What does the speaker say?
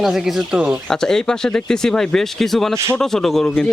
আছে কিছু তো। আচ্ছা, এই পাশে দেখতেছি ভাই বেশ কিছু মানে ছোট ছোট গরু কিন্তু।